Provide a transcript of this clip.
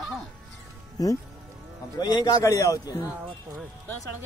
वही यहीं का गाड़ी होती है।